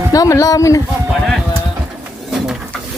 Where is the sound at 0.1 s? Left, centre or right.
Left.